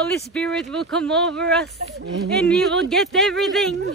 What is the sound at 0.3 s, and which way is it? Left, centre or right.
Speech, centre.